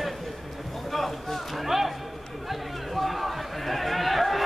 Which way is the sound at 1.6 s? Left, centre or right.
Centre.